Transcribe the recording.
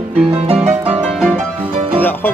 Is that